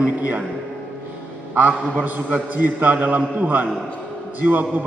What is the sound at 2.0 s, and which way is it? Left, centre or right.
A man's voice, right.